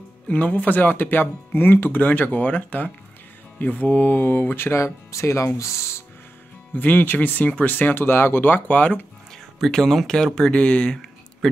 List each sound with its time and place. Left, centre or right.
0.3 s speech: left
6.7 s speech: left
9.3 s speech: centre
10.5 s speech: centre